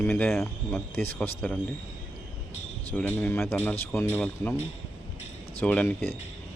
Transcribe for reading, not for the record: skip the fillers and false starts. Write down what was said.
మీదే మరి తీసుకొస్తారండి. చూడండి, మేమైతే నడుచుకొని వెళ్తున్నాము చూడడానికి.